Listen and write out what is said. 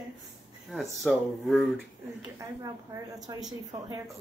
That's so rude. Like your eyebrow part, that's why you say you felt hair.